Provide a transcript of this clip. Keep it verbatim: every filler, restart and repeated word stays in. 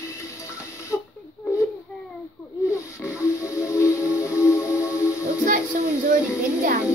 Look at your hair, but you look Looks like someone's already been down.